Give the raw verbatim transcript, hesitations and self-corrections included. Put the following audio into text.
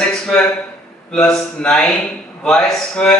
X square plus nine y square.